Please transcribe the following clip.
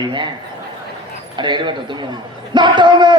அட எடுவட்ட துணி ஒண்ணு. நாட்டாமே.